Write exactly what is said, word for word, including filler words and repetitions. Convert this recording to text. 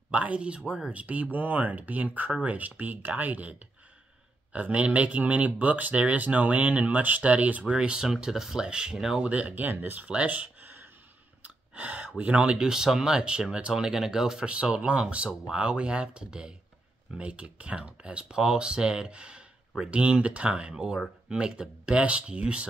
By these words, be warned, be encouraged, be guided. Of many, making many books there is no end, and much study is wearisome to the flesh. You know, again, this flesh, we can only do so much, and it's only gonna go for so long. So while we have today, make it count. As Paul said, redeem the time, or make the best use